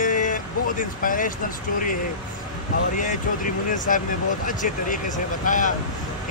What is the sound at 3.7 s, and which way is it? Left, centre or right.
Speech, left.